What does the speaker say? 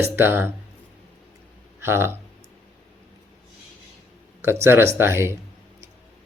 रस्ता हा कच्चा रस्ता आहे.